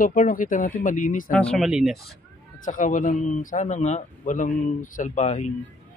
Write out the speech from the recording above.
So far nakita natin malinis, ano? Sa malinis. At saka walang, sana nga, walang salbahing.